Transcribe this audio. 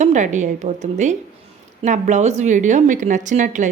Ready అయిపోతుంది. నా blouse video మీకు నచ్చినట్లయితే.